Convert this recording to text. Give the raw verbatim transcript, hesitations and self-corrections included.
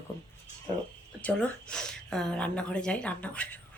তো চলো রান্নাঘরে যাই, রান্নাঘরে।